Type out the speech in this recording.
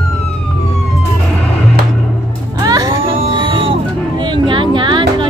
Nhá nhá.